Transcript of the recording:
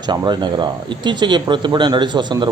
ಚಾಮರಾಜನಗರ. ಇತ್ತೀಚೆಗೆ ಪ್ರತಿಭಟನೆ ನಡೆಸುವ ಸಂದರ್ಭ.